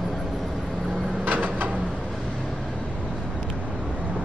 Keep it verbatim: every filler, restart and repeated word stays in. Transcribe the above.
(no speech)